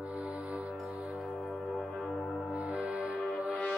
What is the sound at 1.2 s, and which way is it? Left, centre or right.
Music, centre.